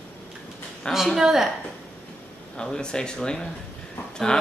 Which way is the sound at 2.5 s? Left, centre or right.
Centre.